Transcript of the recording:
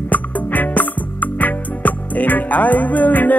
And I will